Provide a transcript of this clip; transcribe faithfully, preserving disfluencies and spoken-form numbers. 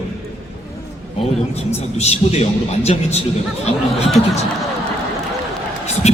어, 너무 감사하고 십오 대 영으로 만장일치로 내가 다음 라운드 합격했잖아. 그래서.